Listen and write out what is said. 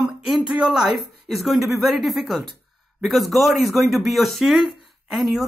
Into your life is going to be very difficult because God is going to be your shield and your